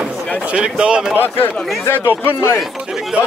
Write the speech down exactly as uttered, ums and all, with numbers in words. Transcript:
Çelik devam et. Bakın bize dokunmayın.